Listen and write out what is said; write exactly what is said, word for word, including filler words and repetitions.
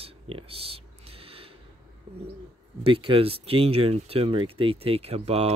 Yes, because ginger and turmeric, they take about